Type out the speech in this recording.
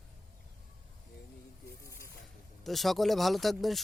তো সকলে ভালো থাকবেন।